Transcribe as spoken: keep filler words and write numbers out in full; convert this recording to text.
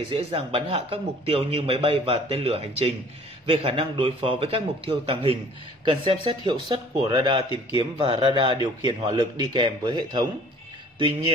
Dễ dàng bắn hạ các mục tiêu như máy bay và tên lửa hành trình. Về khả năng đối phó với các mục tiêu tàng hình, cần xem xét hiệu suất của radar tìm kiếm và radar điều khiển hỏa lực đi kèm với hệ thống. Tuy nhiên,